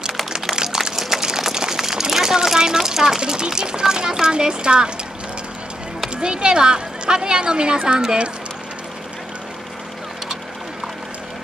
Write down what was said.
ありがとうございました。プリティキッズの皆さんでした。続いてはかぐやの皆さんです。